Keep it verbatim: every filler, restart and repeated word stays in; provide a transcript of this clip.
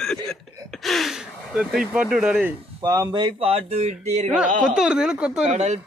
தூக்கி போட்டு விடா டேய். பாம்பை பார்த்து விட்டீர்களா? கொத்த வருது, கொத்த வருது. கடல்.